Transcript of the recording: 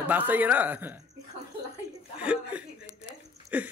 बात सही है ना?